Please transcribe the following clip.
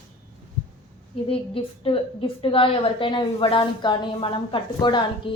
ఇది గిఫ్ట్గా ఎవరికైనా ఇవ్వడానికి కానీ, మనం కట్టుకోవడానికి.